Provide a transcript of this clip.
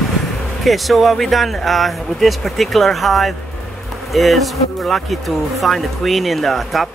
Okay, so what we done with this particular hive is we were lucky to find the queen in the top.